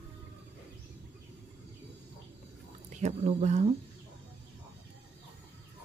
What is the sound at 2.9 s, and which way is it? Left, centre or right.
Speech, right.